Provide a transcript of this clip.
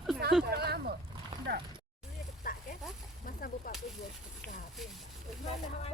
Masa buka tu besar.